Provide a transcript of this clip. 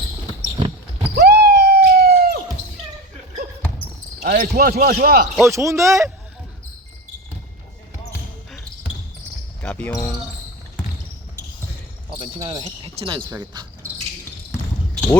아, 좋아, 좋아, 좋아. 어, 좋은데? 까비용. 아, 멘팅 하면 해치나 연습해야겠다. 오.